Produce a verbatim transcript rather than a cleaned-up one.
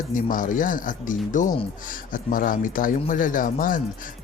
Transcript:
Ni Marian at Dingdong at marami tayong malalaman.